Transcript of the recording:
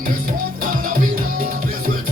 All we love is.